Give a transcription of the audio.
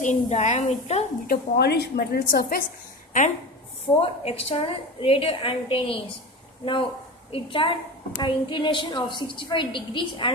In diameter with a polished metal surface and 4 external radio antennas. Now it had an inclination of 65 degrees and